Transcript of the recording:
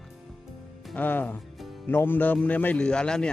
เออนมเดิมเนี่ยไม่เหลือแล้วเนี่ย